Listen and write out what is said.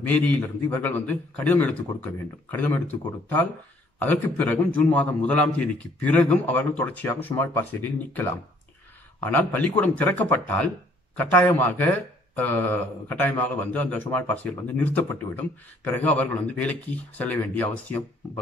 மேரியிலிருந்து இவர்கள் வந்து கடிதம் எடுத்து கொடுக்க வேண்டும். கடிதம் எடுத்து கொடுத்தால் அதற்கு பிறகும் ஜூன் மாதம் 1ஆம் தேதிக்கு பிறகும் அவர்கள் தொடர்ச்சியாக ஷுமால் பார்சியலில் நிற்கலாம். ஆனால் பள்ளிக்கூடம் திறக்கப்பட்டால் கட்டாயமாக வந்து அந்த ஷுமால் பார்சியல் வந்து நிறுத்தப்பட்டுவிடும். பிறகு அவர்கள் வந்து வேலைக்கு செல்ல வேண்டிய அவசியம்.